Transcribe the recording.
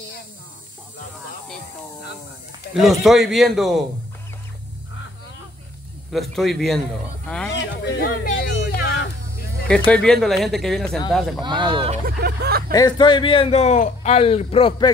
Lo estoy viendo. Lo estoy viendo. ¿Qué estoy viendo? La gente que viene a sentarse, mamado. Estoy viendo al prospecto.